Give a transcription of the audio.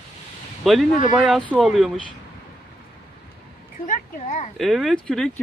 Balina de bayağı su alıyormuş. Kürek gibi ha. Evet, kürek.